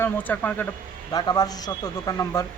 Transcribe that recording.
মৌচাক মার্কেট, ঢাকা 1217, দোকান নম্বর।